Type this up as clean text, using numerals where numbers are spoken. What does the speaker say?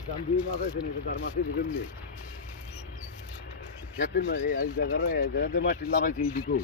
জান দিয়ে মাছ আছে না, তার মাছে বুঝেন নেই। খেতের এই জায়গাতে মাছটি লাগাইছে এইদিকেও।